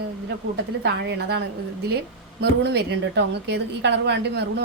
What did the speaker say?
ഇതിന്റെ കൂട്ടത്തിൽ താഴെയാണ്. അതാണ് ഇതിൽ മെറൂണും വരുന്നുണ്ട് കേട്ടോ. നിങ്ങൾക്ക് ഏത് ഈ കളർ വേണ്ടി മെറൂൺ.